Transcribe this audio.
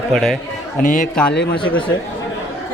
पापड आहे. आणि हे काले मासे कसे?